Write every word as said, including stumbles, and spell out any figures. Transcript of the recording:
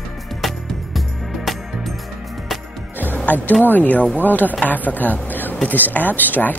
Adorn your world of Africa with this abstract.